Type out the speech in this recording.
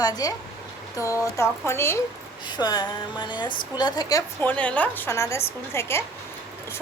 বাজে। তো তখনই মানে স্কুলে থেকে ফোন এলো, সোনাদের স্কুল থেকে।